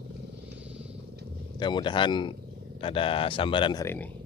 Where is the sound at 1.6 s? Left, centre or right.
Centre.